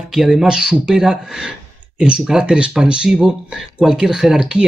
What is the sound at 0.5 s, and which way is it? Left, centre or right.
Speech, centre.